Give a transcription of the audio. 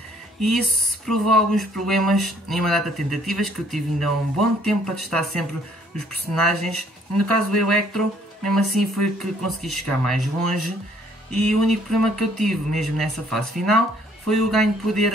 E isso provou alguns problemas em uma data de tentativas que eu tive ainda um bom tempo para testar sempre os personagens. No caso do Electro, mesmo assim foi o que consegui chegar mais longe. E o único problema que eu tive mesmo nessa fase final foi o ganho de poder.